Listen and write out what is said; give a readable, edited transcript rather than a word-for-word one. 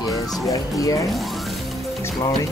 Yes, we are here exploring.